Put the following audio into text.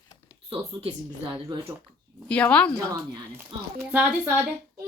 Soslu kesin güzeldir. Böyle çok Yavan mı? yavan yani. Al. Sade sade.